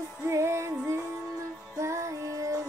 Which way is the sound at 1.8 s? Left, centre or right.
Right.